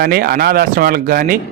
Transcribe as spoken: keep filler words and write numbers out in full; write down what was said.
కానీ అనాథాశ్రమాలకు కానీ.